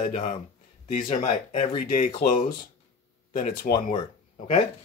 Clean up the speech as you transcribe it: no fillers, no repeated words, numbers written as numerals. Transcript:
These are my everyday clothes, then it's one word, okay?